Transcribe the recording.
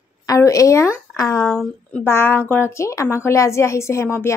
আৰু এয়া বাগৰাকী আমাৰ ঘৰলৈ আজি আহিছেহে, মই বিয়া।